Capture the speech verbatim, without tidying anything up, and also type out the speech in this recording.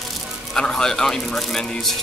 I don't I don't even recommend these.